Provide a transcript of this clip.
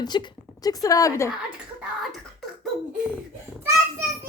Çık. Çık sıra abi de.